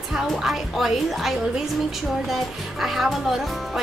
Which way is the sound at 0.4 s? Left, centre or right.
Centre.